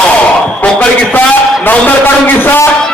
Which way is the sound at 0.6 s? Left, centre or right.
Left.